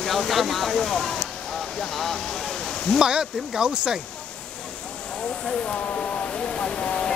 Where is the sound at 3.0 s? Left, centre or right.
Centre.